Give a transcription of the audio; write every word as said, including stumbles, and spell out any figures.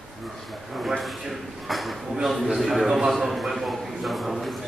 A właściciel, mówiąc brzydko, ma to głęboki.